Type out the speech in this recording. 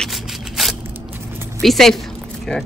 Be safe. Okay.